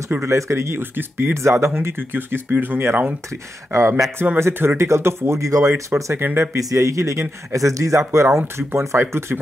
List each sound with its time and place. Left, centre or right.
0.2 s speech: right
3.3 s speech: right
5.5 s a man's voice: right
6.1 s speech: right
6.7 s a man's voice: right